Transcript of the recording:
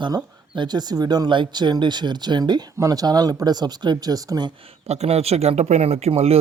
దయచేసి వీడియోని లైక్ చేయండి, షేర్ చేయండి. మన ఛానల్ని ఇప్పుడే సబ్స్క్రైబ్ చేసుకుని పక్కనే వచ్చే గంట పైన నొక్కి మళ్ళీ.